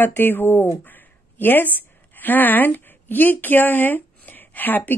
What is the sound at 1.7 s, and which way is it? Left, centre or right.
A woman's voice, left.